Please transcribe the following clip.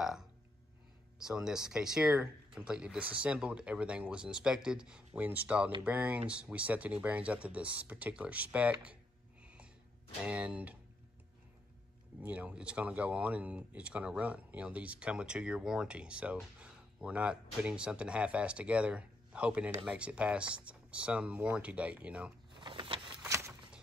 So in this case here, completely disassembled, everything was inspected. We installed new bearings. We set the new bearings up to this particular spec, and you know, it's going to go on and it's going to run. You know, these come with 2-year warranty, so we're not putting something half-assed together hoping that it makes it past some warranty date, you know.